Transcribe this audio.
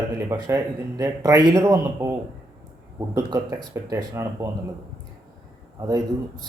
പക്ഷേ ഇതിന്റെ ട്രെയിലർ വന്നപ്പോൾ ഒടുക്കത്തെ എക്സ്പെക്റ്റേഷനാണ് ഇപ്പോൾ വന്നുള്ളത്. അതായത്.